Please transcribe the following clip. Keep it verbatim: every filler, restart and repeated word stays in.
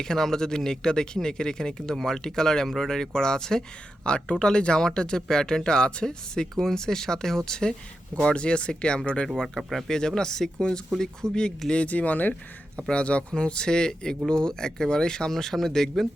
এখানে আমরা যদি নেকটা দেখি, নেকের এখানে কিন্তু multi colour embroidery করা আছে। আর টোটালি জামাটার যে প্যাটার্নটা আছে, সিকোয়েন্সের সাথে হচ্ছে গর্জিয়াস একটি এমব্রয়ডারি ওয়ার্ক আপনারা পেয়ে যাবেন। আর সিকোয়েন্সগুলি খুবই গ্লেজি মানের, আপনারা যখন হচ্ছে এগুলো একেবারেই সামনাসামনি দেখবেন।